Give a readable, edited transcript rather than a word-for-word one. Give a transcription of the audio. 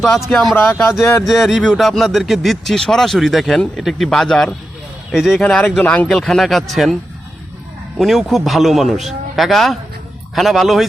তো আজকে আমরা কাজের যে রিভিউটা আপনাদেরকে দিচ্ছি সরাসরি, দেখেন এটা একটি বাজার। এই যে এখানে আরেকজন আঙ্কেল খানা খাচ্ছেন, উনিও খুব ভালো মানুষ। কাকা, খানা ভালো হয়েছে?